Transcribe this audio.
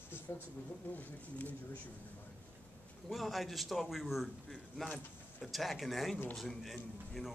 Defensively, what was the major issue in your mind? Well, I just thought we were not attacking angles and.